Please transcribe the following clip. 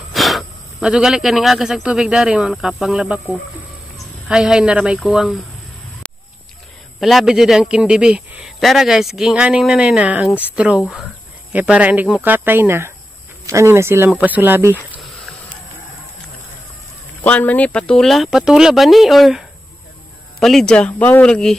Madugali kaning agas ag tubig dari mga nakapanglaba ko. Hay hay na ramay kuwang. Palabi jud ang kindibi. Tara guys, ging aning nanay na ang straw. Kay para hindi mo katay na. Ani na sila magpasulabi. Kuan man ni patula, patula ba ni or palidya, bawo lagi.